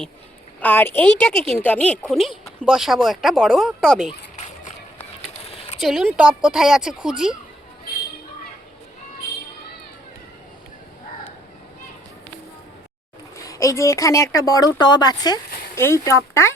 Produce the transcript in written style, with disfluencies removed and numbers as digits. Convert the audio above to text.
আর এইটাকে কিন্তু আমি এক্ষুনি বসাবো একটা বড় টবে। চলুন টব কোথায় আছে খুঁজি। এই যে এখানে একটা বড় টব আছে, এই টবটায়।